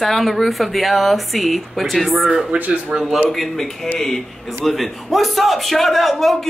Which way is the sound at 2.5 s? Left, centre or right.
Right.